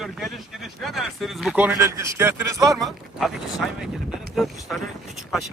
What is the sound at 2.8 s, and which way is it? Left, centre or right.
Speech, centre.